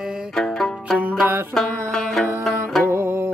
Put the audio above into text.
つんださ。